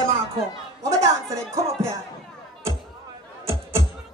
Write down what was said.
Marco. What me dance them? Come up here.